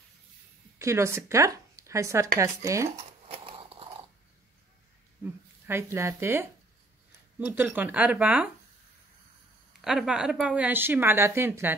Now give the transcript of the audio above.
كيلو سكر، هاي صار كاستين، هاي 3، مو قلت لكم 4 4 4، ويعني شي معلقتين 3.